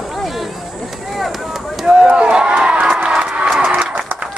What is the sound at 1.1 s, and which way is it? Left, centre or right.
Chop, centre.